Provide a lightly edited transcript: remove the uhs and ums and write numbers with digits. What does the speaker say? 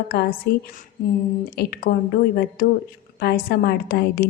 ಕಾಸಿ ಇಟ್ಕೊಂಡು ಇವತ್ತು ಪಾಯಸ ಮಾಡ್ತಾಯಿದ್ದೀನಿ.